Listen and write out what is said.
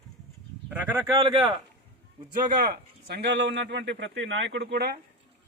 రకరకాలుగా ఉద్యోగ సంఘాల్లో ఉన్నటువంటి ప్రతి నాయకుడు కూడా.